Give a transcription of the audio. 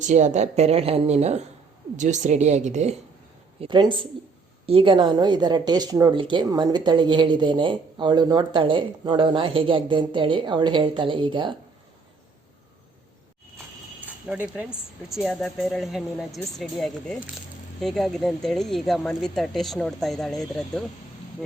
ರುಚಿಯಾದ ಪೇರಳೆ ಹಣ್ಣಿನ ಜ್ಯೂಸ್ ರೆಡಿಯಾಗಿದೆ ಫ್ರೆಂಡ್ಸ್. ಈಗ ನಾನು ಇದರ ಟೇಸ್ಟ್ ನೋಡಲಿಕ್ಕೆ ಮನ್ವಿತಳಿಗೆ ಹೇಳಿದ್ದೇನೆ. ಅವಳು ನೋಡ್ತಾಳೆ, ನೋಡೋಣ ಹೇಗೆ ಆಗಿದೆ ಅಂತೇಳಿ ಅವಳು ಹೇಳ್ತಾಳೆ ಈಗ. ನೋಡಿ ಫ್ರೆಂಡ್ಸ್, ರುಚಿಯಾದ ಪೇರಳೆ ಹಣ್ಣಿನ ಜ್ಯೂಸ್ ರೆಡಿಯಾಗಿದೆ. ಹೇಗಾಗಿದೆ ಅಂತೇಳಿ ಈಗ ಮನ್ವಿತಾ ಟೇಸ್ಟ್ ನೋಡ್ತಾ ಇದ್ದಾಳೆ ಇದರದ್ದು.